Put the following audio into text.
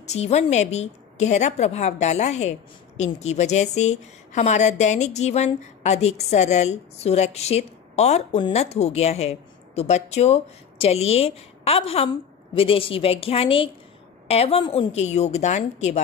जीवन में भी गहरा प्रभाव डाला है। इनकी वजह से हमारा दैनिक जीवन अधिक सरल, सुरक्षित और उन्नत हो गया है। तो बच्चों, चलिए अब हम विदेशी वैज्ञानिक एवं उनके योगदान के बारे।